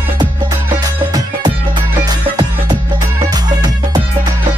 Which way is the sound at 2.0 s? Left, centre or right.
Centre.